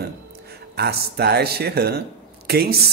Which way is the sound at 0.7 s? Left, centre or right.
Right.